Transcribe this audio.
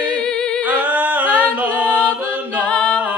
And love.